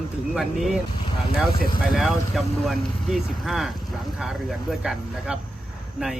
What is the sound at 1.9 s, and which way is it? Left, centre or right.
Speech, centre.